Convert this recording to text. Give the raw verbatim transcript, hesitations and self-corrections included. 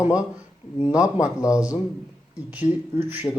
Ama ne yapmak lazım? iki, üç ya da